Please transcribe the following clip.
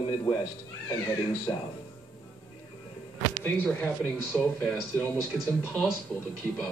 Midwest and heading south. Things are happening so fast it almost gets impossible to keep up.